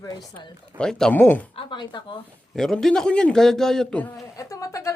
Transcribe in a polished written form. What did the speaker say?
Universal. Pakita mo. Ah, pakita ko. Meron din ako niyan, gaya-gaya to. Ito matagal.